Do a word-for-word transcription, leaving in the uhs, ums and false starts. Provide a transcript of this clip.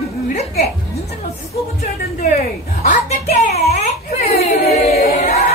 그렇게 문질러 두고 붙여야 된대. 어떡해?